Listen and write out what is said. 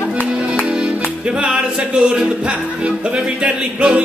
Your part is echoed in the path of every deadly blow.